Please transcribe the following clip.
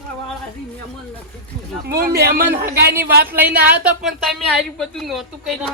હું મહેમાન હગાની વાત લઈને આવ્યો તો, પણ તમે આર્યું બધું નહોતું કર્યું.